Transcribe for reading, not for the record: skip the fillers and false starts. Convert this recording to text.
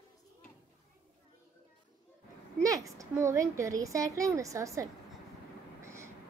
Next, moving to recycling resources.